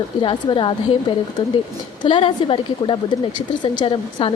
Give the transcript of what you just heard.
ఈ రాశి వారి ఆదాయం పెరుగుతుంది. తులారాశి వారికి కూడా బుధుడి నక్షత్ర సంచారం.